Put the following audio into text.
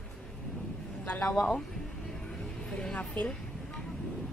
Dalawa oh. Feel na feel.